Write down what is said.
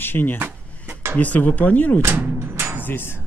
Если вы планируете здесь.